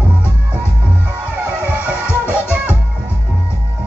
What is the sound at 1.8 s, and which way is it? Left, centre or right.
Music, centre.